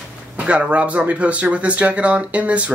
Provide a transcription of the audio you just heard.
I've got a Rob Zombie poster with this jacket on in this room.